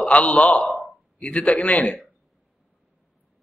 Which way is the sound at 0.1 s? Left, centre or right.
Left.